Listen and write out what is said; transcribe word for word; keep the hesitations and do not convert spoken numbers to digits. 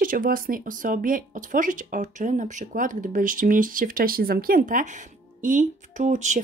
O własnej osobie, otworzyć oczy, na przykład, gdy byliście mieliście wcześniej zamknięte, i wczuć się.